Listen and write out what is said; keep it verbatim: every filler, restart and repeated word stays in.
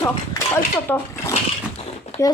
Oj, co to?